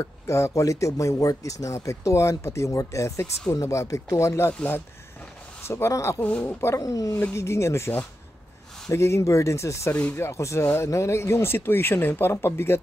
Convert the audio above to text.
Quality of my work is naapektuhan, pati yung work ethics ko naapektuhan, lahat-lahat. So parang ako, parang nagiging ano siya, nagiging burden sa sarili ako yung situation na yun, parang pabigat.